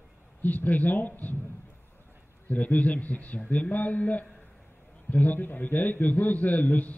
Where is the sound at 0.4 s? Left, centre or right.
Left.